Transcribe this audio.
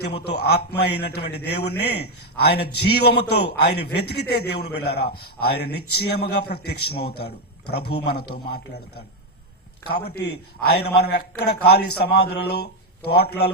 సత్యముతో ఆత్మ అయినటువంటి దేవుణ్ణి ఆయన జీవముతో ఆయన వెతికితే దేవుని బిడ్డారా ఆయన నిశ్చయముగా ప్రత్యక్షమవుతాడు. ప్రభు మనతో మాట్లాడతాడు. కాబట్టి ఆయన మనం ఎక్కడ ఖాళీ సమాధులలో, తోటలలో.